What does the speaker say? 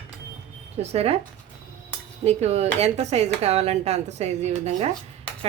చూసారా, మీకు ఎంత సైజు కావాలంటే అంత సైజు ఈ విధంగా.